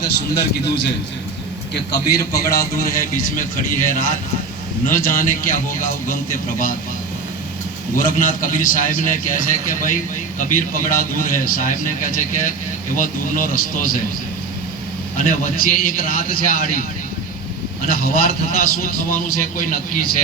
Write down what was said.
સુંદર કીધું છે કે કબીર પગડા દૂર હૈ, બીચ મેં ખડી હૈ રાત, ન જાને ક્યાં હોગા ઉગમતે પ્રભાત. ગોરખનાથ કબીર સાહેબને કહે છે કે ભાઈ, કબીર પગડા દૂર હૈ. સાહેબને કહે છે કે એવો દૂરનો રસ્તો છે અને વચ્ચે એક રાત છે આડી, અને હવાર થતા શું થવાનું છે કોઈ નક્કી છે.